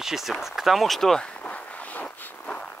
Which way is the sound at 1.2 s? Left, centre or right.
Left.